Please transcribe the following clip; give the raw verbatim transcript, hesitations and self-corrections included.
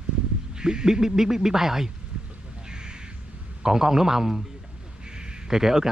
Biết biết biết biết biết biết bay rồi. Còn con nữa mà. Kìa kìa ức nè.